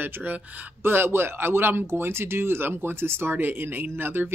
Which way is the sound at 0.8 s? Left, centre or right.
Right.